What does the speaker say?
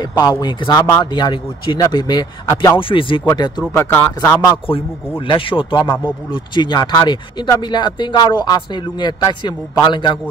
အပါဝင်ကစားမနေရာတွေကိုကျေနပ်ပေမဲ့ အပြောင်းရွှေ့ဈေးကွက်တဲ့သူတို့ဘက်ကကစားမခေါ်ယူမှုကိုလက်လျှော့သွားမှာမဟုတ်ဘူးလို့ကြေညာထားတယ်။အင်တာမီလန်အသင်းကတော့အာဆင်နယ်လူငယ်တိုက်စစ်မှူးဘာလင်ကန်ကို